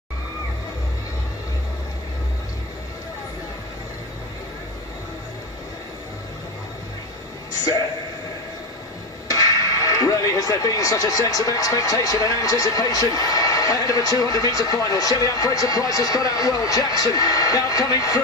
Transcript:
Set. Rarely has there been such a sense of expectation and anticipation ahead of a 200-metre final. Shelly-Ann Fraser-Pryce has got out well. Jackson now coming through.